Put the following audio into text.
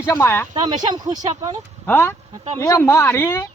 શેમ આયા? તમે શેમ ખુશ છો પણ? હા. તમે એ મારી.